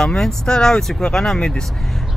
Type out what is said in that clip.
პარლამენტს და რა ვიცი, ქვეყანა მიდის.